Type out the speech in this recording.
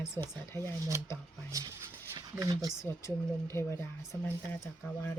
สวดสาธยายมนต์ต่อไป หนึ่ง บทสวดชุมนุมเทวดา Samantā cakkavāḷesu